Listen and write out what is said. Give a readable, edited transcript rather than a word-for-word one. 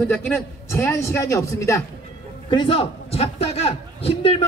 잡기는 제한 시간이 없습니다. 그래서 잡다가 힘들면.